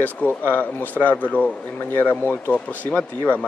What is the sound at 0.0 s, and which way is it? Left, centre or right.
A man's voice, left.